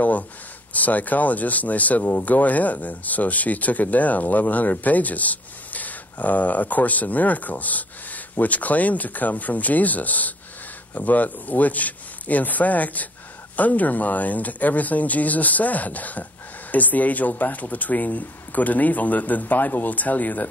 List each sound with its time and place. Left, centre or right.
0.7 s speech: left